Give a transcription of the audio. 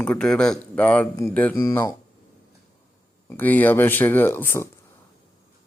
കുട്ടിയുടെ ഗാർഡിയനോ ഈ അപേക്ഷയ്ക്ക്.